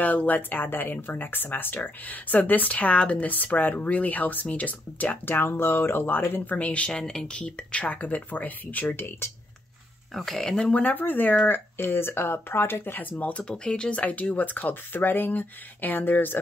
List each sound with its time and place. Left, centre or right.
0.0 s speech: left
6.5 s speech: left
6.9 s speech: centre; by 8.9 s left
8.9 s speech: left
10.1 s speech: centre
10.7 s speech: left
13.2 s speech: left